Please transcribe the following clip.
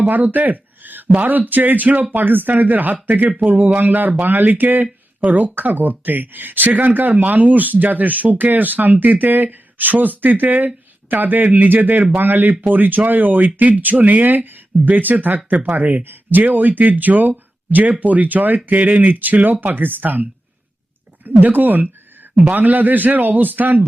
ভারতের। ভারত চেয়েছিল পাকিস্তানিদের হাত থেকে পূর্ব বাংলার বাঙালিকে রক্ষা করতে, সেখানকার মানুষ যাতে সুখে, শান্তিতে, স্বস্তিতে তাদের নিজেদের বাঙালি পরিচয় ও ঐতিহ্য নিয়ে বেঁচে থাকতে পারে, যে ঐতিহ্য, যে পরিচয় কেড়ে নিচ্ছিল পাকিস্তান। দেখুন, বাংলাদেশের অবস্থান।